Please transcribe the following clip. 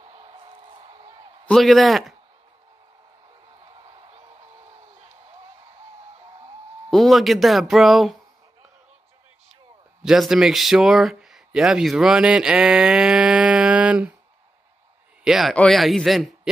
Look at that. Look at that, bro. Just to make sure. Yep, he's running and... Yeah, oh yeah, he's in.